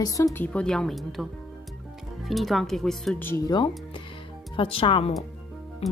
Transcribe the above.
Nessun tipo di aumento. Finito anche questo giro, facciamo un